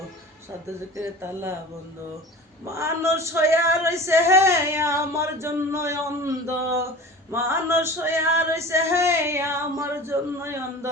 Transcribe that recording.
সাত দোজখের তালা বন্ধ। মানুষ হইয়া রইছে হে আমার জন্য অন্ধ, মানুষ হইয়া রইছে হে আমার জন্য অন্ধ।